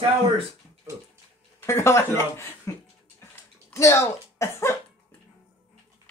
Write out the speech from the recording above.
Towers! We're going down. No!